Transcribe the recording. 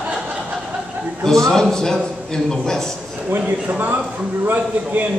The sun sets in the west. When you come out from the Rustic Inn.